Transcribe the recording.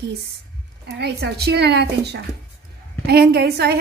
Alright, so chill na natin siya. Ayan guys, so I